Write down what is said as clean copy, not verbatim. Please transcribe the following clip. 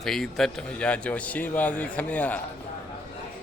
ဖေးသက်တော်ရာကျော်ရှည်ပါစေခင်ဗျ။